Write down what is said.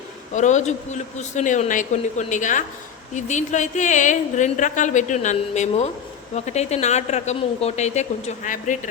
రోజు పూలు పూస్తూనే ఉన్నాయి కొన్ని కొన్నిగా. ఈ దీంట్లో అయితే రెండు రకాలు పెట్టున్నాను మేము. ఒకటైతే నాటు రకం, ఇంకోటి అయితే కొంచెం హైబ్రిడ్.